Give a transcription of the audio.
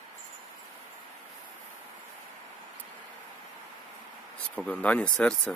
Spoglądanie sercem.